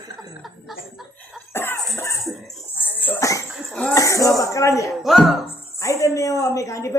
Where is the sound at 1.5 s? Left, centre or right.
Left.